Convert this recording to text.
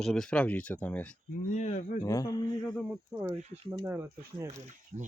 Żeby sprawdzić, co tam jest. Nie, weź, bo Nie? tam nie wiadomo co, jakieś menele, coś, nie wiem.